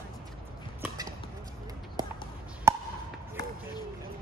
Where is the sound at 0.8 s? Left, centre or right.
Centre.